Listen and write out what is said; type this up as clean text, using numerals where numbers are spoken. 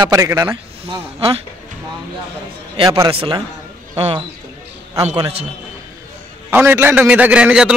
వ్యాపారం ఇక్కడనా? వ్యాపారస్తులా? అమ్ముకొని వచ్చిన. అవును, ఇట్లా అంటే మీ దగ్గర ఎన్ని జతలు?